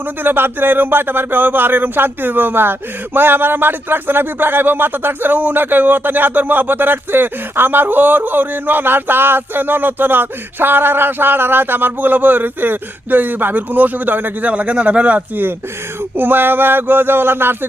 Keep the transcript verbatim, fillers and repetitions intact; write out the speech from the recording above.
কোনোদিনও ভাবছি না এরকম বাইতে আমার বিয়ে হইব আর এরকম শান্তি হইব আমার। মায় আমার মাটিতে রাখছে না, পিঁপড়া খাইবো, মাথা রাখছে না, উনা খাইবো, তানি আদর মহব্বতে রাখছে। আমার হোর হরি ননার যা আছে ননদ টনদ সারা রাত সারা রাত আমার বুগলে বয়ে রয়েছে। যে ভাবির কোনো অসুবিধা হয় নাকি, যাবলা কেন বেরো আছি। উমায় আমায় গো যাবলা নার্সিং।